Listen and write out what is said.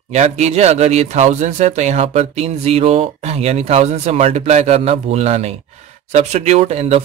याद कीजिए, अगर ये थाउजेंड्स है तो यहाँ पर 3 0 यानी 1000 से मल्टीप्लाई करना भूलना नहीं। Substitute in the